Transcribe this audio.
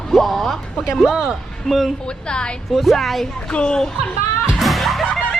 หมอโปรแกรมเมอร์ มึง Food sci Food sci กู คนบ้า